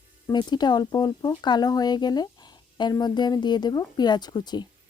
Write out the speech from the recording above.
মেথিটা অল্প অল্প কালো হয়ে গেলে এর মধ্যে আমি দিয়ে দেব পেঁয়াজ কুচি।